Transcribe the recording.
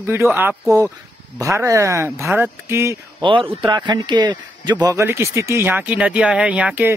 Video आपको भारत की और उत्तराखंड के जो भौगोलिक स्थिति, यहाँ की नदियां हैं, यहाँ के।